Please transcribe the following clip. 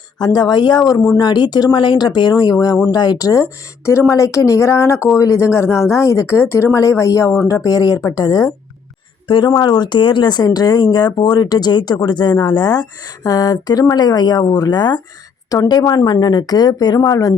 அந்த வையாவூர் முன்னாடி திருமலைன்ற பேரும் உண்டாயிற்று. திருமலைக்கு நிகரான கோவில் இதுங்கிறதுனால தான் இதுக்கு திருமலை வையாவூர்ன்ற பேர் ஏற்பட்டது. பெருமாள் ஒரு தேரில் சென்று இங்கே போரிட்டு ஜெயித்து கொடுத்ததுனால திருமலை வையாவூரில் தொண்டைமான் மன்னனுக்கு பெருமாள்.